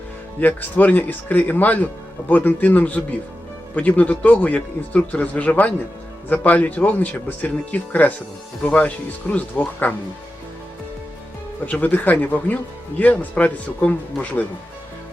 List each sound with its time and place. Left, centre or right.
0.3 s speech: left
11.6 s speech: left